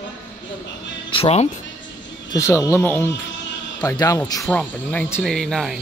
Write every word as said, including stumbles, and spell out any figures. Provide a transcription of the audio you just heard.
Trump? This is a limo owned by Donald Trump in nineteen eighty-nine.